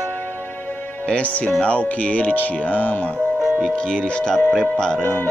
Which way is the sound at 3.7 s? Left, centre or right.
Centre.